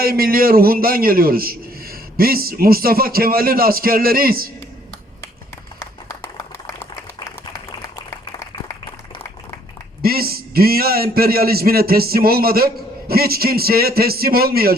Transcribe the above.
Milliye ruhundan geliyoruz. Biz Mustafa Kemal'in askerleriyiz. Biz dünya emperyalizmine teslim olmadık, hiç kimseye teslim olmayacağız.